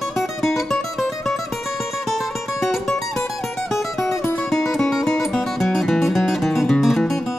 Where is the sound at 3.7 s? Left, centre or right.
Left.